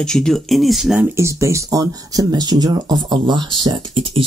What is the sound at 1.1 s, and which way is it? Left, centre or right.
Speech, right.